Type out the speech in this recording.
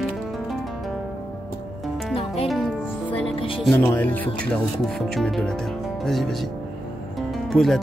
Non, elle, on va la cacher. Non, non, elle, il faut que tu la recouvres, il faut que tu mettes de la terre. Vas-y, vas-y. Pose la